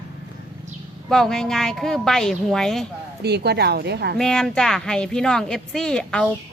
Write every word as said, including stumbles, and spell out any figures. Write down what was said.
เว้าง่ายๆ คือใบหวย ดีกว่าเดาเด้อค่ะ แมนจ้าให้พี่น้อง FC เอา